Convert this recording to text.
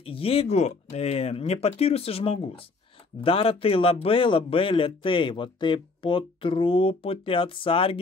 Jeigu nepatyrusi žmogus daro tai labai labai lėtai, va taip po truputį atsargiai.